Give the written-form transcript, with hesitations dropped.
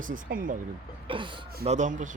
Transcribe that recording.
3 막 이러니까. 나도 한 번씩.